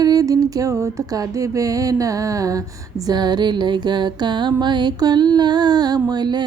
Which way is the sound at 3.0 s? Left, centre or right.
Right.